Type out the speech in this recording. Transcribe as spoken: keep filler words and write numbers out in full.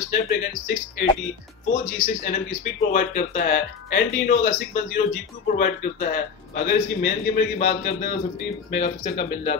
Snapdragon six eighty four G six N M की speed provide करता है, एडरीनो का six one zero G P U provide करता है। अगर इसकी मेन कैमरे की बात करते हैं तो फिफ्टी मेगापिक्सल का मिल जाता है।